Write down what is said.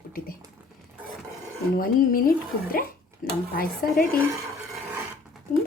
ಬಿಟ್ಟಿದೆ. ಇನ್ನು 1 ಮಿನಿಟ್ ಕುದ್ರೆ ನಮ್ಮ ಪಾಯಸ ರೆಡಿ. ತುಂಬ.